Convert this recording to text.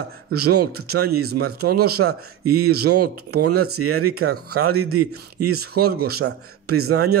Žolt Čanj iz Martonoša i Žolt Ponac i Erika Halidi iz Horgoša. Priznanja.